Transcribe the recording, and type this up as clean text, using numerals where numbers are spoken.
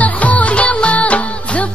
خور یمه. زه.